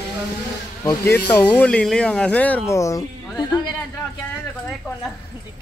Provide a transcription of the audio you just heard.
Poquito bullying le iban a hacer, vos. O sea, no hubiera entrado aquí adentro con la.